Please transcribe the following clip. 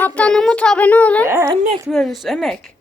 Kaptan Umut abone olun. Emek veriyoruz emek.